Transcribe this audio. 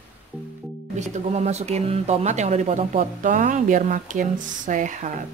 Habis itu gue mau masukin tomat yang udah dipotong-potong biar makin sehat.